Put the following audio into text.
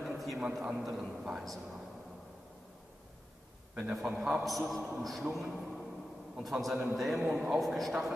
Irgendjemand anderen weise machen. Wenn er von Habsucht umschlungen und von seinem Dämon aufgestachelt